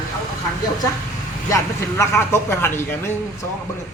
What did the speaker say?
เอาข้างเดียวซะ ย่านมันสิราคาตกไปหั่นอีกอะ หนึ่ง สอง เบิ่ง